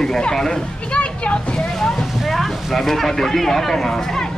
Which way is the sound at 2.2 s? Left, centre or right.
Centre.